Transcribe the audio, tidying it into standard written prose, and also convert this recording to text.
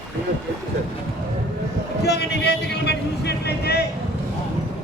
ఉద్యోగ నివేదికలను బట్టి చూసినట్లయితే.